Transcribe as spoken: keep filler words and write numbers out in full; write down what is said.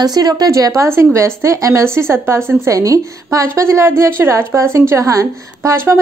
L C doctor Jaipal Singh Vaishya, M L C Satpal Singh Saini, Bhajpa जिला अध्यक्ष राजपाल सिंह चौहान, भाजपा।